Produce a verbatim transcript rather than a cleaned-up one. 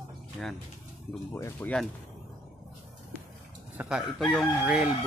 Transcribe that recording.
Yan, Dumbo Ear po yan. Saka ito yung real.